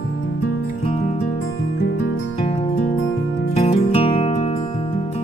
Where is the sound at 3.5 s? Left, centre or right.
Left.